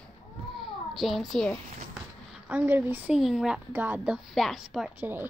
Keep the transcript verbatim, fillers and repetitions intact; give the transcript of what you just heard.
James here. I'm gonna be singing Rap God, the fast part today.